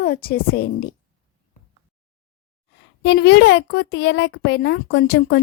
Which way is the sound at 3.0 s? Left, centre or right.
Left.